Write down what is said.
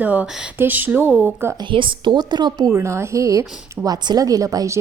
ते श्लोक, हे स्तोत्र पूर्ण हे वाचलं गेलं पाहिजे.